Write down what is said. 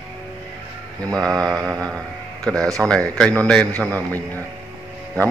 Nhưng mà cứ để sau này cây nó lên xong là mình ngắm.